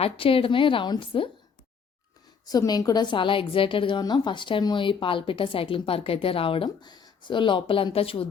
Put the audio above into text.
Start చేయడమే rounds. So మేము కూడా చాలా ఎగ్జైటెడ్గా ఉన్నాం. ఫస్ట్ టైం ఈ పాలపిట్ట సైక్లింగ్ పార్క్ అయితే రావడం. సో లోపలంతా చూద్దాం.